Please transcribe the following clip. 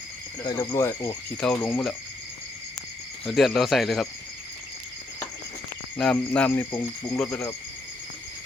ใส่เรียบร้อยโอ้ขี้เถ้าลงหมดแล้ว เราเดือดเราใส่เลยครับ น้ำนี่ปรุงรสไปแล้วครับ